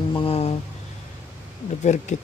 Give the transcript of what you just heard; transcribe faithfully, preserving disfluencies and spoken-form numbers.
Mga repair kit.